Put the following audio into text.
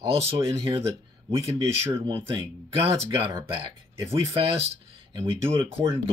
Also in here that we can be assured one thing: God's got our back. If we fast and we do it according to the